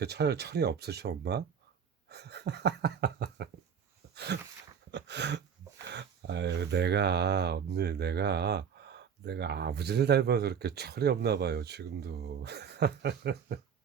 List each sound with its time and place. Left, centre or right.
0.0 s speech: right
4.1 s a sound: right
5.9 s speech: right